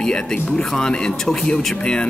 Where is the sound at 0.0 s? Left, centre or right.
Centre.